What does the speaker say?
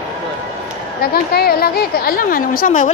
Daghang kayo lagi alangan unsa may.